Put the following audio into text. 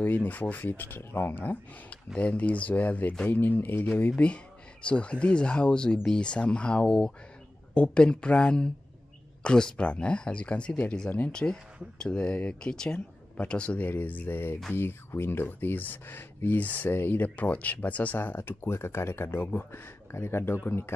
Hii ni 4 feet long, eh? Then this is where the dining area will be. So this house will be somehow open plan, closed plan, eh? As you can see, there is an entry to the kitchen, but also there is the big window. This ile porch, but sasa hatukuweka kale kadogo. Kale kadogo ni.